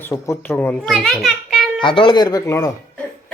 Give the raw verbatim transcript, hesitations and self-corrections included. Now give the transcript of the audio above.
ಸುಪುತ್ರಗೊಂದು tension. ಅದರೊಳಗೆ ಇರ್ಬೇಕು ನೋಡು.